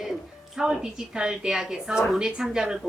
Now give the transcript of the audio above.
서울 디지털 대학에서 문예창작을